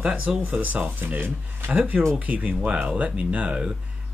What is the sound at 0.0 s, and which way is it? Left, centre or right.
Speech, right.